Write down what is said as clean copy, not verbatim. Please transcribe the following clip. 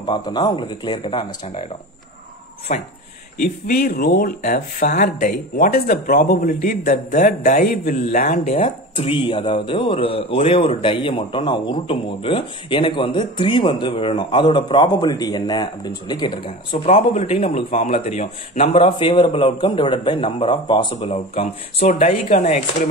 பார்த்தோம்னா உங்களுக்கு கிளியர் கட்டாக அண்டர்ஸ்டாண்ட் ஆகிடும். Fine. If we roll a fair die, what is the probability that the die will land a 3? அதாவது ஒரே ஒரு டையை மட்டும் நான் உருட்டும் போது எனக்கு வந்து 3 வந்து விழணும். அதோட ப்ராபபிலிட்டி என்ன அப்படின்னு சொல்லி கேட்டிருக்காங்க. ஸோ ப்ராபபிலிட்டி நம்மளுக்கு ஃபார்முலா தெரியும். Number of favourable outcome divided by number of possible outcome. So டைக்கான experiment.